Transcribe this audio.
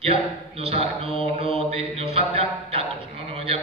Ya nos faltan datos, ¿no? Ya.